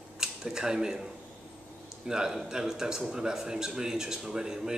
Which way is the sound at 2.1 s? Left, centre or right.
Centre.